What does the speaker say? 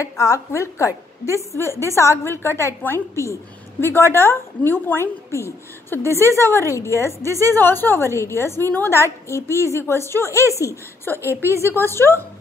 Arc will cut. This arc will cut at point P. We got a new point P. So this is our radius. This is also our radius. We know that AP is equals to AC. So AP is equals to